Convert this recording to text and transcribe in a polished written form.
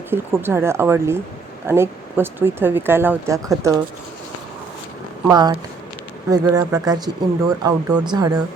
देखील खूप झाडं आवडली. अनेक वस्तू इथं विकायला होत्या. खतं, माठ, वेगवेगळ्या प्रकारची इनडोअर आउटडोअर झाडं.